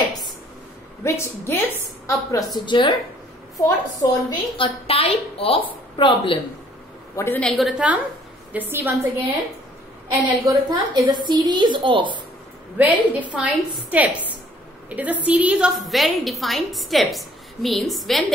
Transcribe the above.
Steps which gives a procedure for solving a type of problem. What is an algorithm? Just see once again. An algorithm is a series of well-defined steps. It is a series of well-defined steps. Means when